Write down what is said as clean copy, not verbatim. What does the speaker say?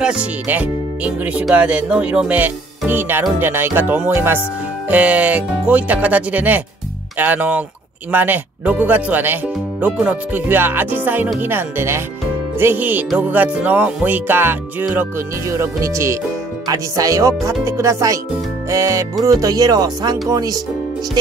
しいね、イングリッシュガーデンの色目になるんじゃないかと思います。こういった形でね、今ね、6月はね、6のつく日はアジサイの日なんでね、ぜひ6月の6日、16、26日、アジサイを買ってください。ブルーとイエロー参考にして。